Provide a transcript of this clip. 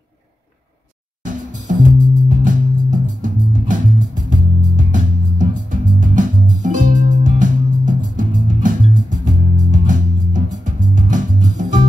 (no speech)